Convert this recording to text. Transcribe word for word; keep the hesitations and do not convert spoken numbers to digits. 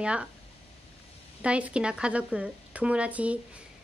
大好きな家族、友達。